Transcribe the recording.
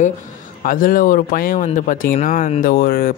அதில் ஒரு பையன் வந்து பார்த்திங்கன்னா அந்த ஒரு.